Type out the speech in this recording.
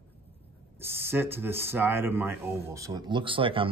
Set to the side of my oval, so it looks like I'm